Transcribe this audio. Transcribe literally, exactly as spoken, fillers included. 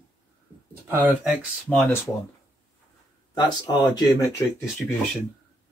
to the power of x minus one. That's our geometric distribution.